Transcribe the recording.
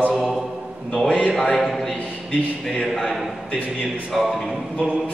Also neu eigentlich nicht mehr ein definiertes Atemminutenvolumen.